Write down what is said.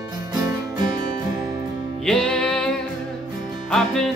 Yeah, I've been.